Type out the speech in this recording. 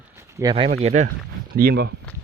อย่าไผมาเกลียดเด้อได้ยินบ่?